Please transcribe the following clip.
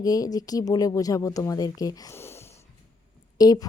যে কি বলে বোঝাবো তোমাদেরকে। এই।